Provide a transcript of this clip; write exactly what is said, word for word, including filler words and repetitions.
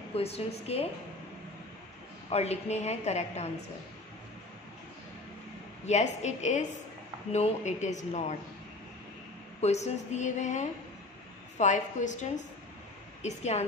Questions के और लिखने हैं correct answer. Yes it is, no it is not. Questions दिए हुए हैं, फाइव क्वेश्चंस, इसके आंसर।